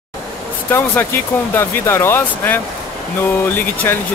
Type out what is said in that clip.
Estamos aqui com o Davi Daroz, né, no League Challenge.